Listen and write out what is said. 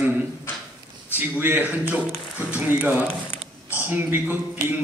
지구의 한쪽 구퉁이가 텅 빈.